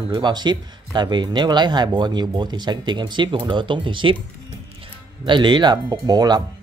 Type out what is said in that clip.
Rưỡi bao ship. Tại vì nếu lấy hai bộ nhiều bộ thì sẵn tiền em ship luôn, đỡ tốn tiền ship. Đây lý là một bộ là.